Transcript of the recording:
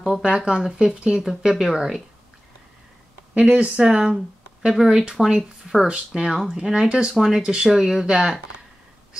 Back on the 15th of February. It is February 21st now, and I just wanted to show you that.